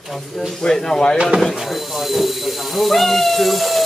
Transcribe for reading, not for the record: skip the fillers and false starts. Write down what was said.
Wait, no, why are you doing that? Hogan needs two.